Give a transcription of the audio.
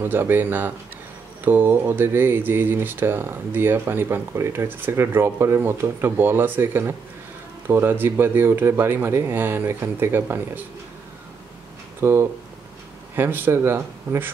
যাবে না। তো ওদের এই যে এই জিনিসটা দিয়া পানি পান করে, এটা হচ্ছে একটা ড্রপারের মতো একটা বল আছে এখানে। তো ওরা জিহ্বা দিয়ে ওটারে বাড়ি মারে অ্যান্ড ওইখান থেকে পানি আসে। তো হ্যামস্টাররা অনেক।